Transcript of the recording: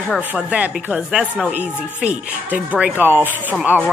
Her for that, because that's no easy feat to break off from